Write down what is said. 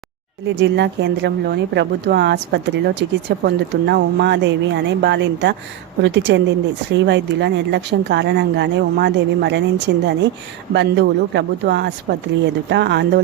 జిల్లా కేంద్రంలోని ప్రభుత్వ ఆసుపత్రిలో చికిత్స పొందుతున్న ఉమాదేవి అనే బాలింత మృతి చెందింది. స్త్రీ వైద్యుల నిర్లక్ష్యం కారణంగానే ఉమాదేవి మరణించిందని బంధువులు ప్రభుత్వ ఆసుపత్రి ఎదుట ఆందోళన.